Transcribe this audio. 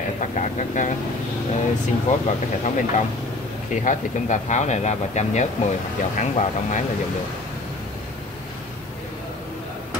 Tất cả các sinh phốt vào cái hệ thống bên trong. Khi hết thì chúng ta tháo này ra và châm nhớt 10 hoặc dầu thắng vào trong máy là dùng được.